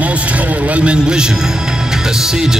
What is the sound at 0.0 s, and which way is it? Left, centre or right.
Music, right.